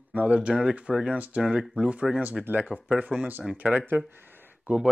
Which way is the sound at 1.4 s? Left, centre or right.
Centre.